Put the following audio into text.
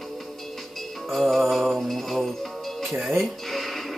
Okay.